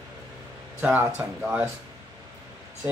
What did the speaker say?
10 out of 10, guys.